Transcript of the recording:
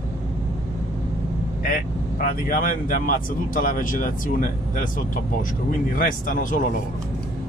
E praticamente ammazza tutta la vegetazione del sottobosco, quindi restano solo loro.